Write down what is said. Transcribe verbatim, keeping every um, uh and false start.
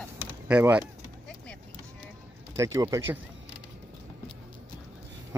Hey, what? Take me a picture. Take you a picture?